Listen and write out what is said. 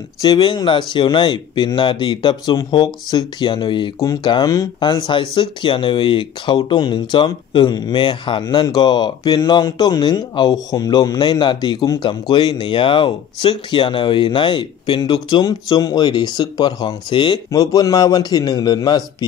ၸႄႈဝဵင်းလႃႈသဵဝ်ႈၼႆႉ ပဵၼ်ၼႃႈတီႈတပ်ႉၸုမ်း 6 သိုၵ်း TNLA ၵုမ်းၵမ်။ ဢၼ်သၢႆသိုၵ်း TNLA ၶဝ်ႈတူင်ႉၼိုင်ၸွမ်း ဢိူင်ႇမႄႈႁၢၼ်ၼၼ်ႉၵေႃႈ ပဵၼ်လွင်ႈတူင်ႉၼိုင်ဢဝ်ႁူမ်ႇလူမ်ႈၼႂ်းၼႃႈတီႈၵုမ်းၵမ်ၵူၺ်းၼႆယဝ်ႉ။ သိုၵ်း TNLA ၼႆႉ ပဵၼ်လုၵ်ႈၸုမ်း ၸုမ်းဢူၺ်းလီသိုၵ်းပွတ်းႁွင်ႇသေ မိူဝ်ႈပူၼ်ႉမႃးဝၼ်းထီႉ 1 လိူၼ်မၢတ်ႉၶျ် ပီ